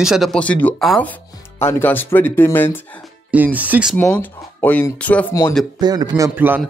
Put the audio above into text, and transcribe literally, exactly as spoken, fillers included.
Initial deposit you have, and you can spread the payment in six months or in twelve months, depending on the payment plan.